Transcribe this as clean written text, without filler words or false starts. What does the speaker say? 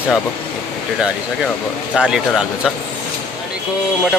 अब 1 लिटर हालिसक्यो, अब 4 लिटर हाल्नु छ। गाडीको।